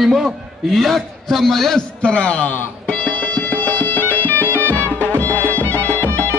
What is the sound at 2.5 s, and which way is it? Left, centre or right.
Music, left.